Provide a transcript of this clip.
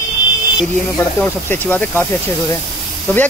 Area में पड़ते हैं और सबसे अच्छी बात है काफ़ी अच्छे होते हैं। तो भैया।